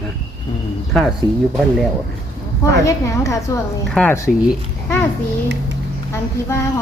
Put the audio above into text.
ทาสีอยู่พันแล้ว พ่อเฮ็ดหยังค่ะช่วงนี้ ทาสี ทาสี อันที่ว่า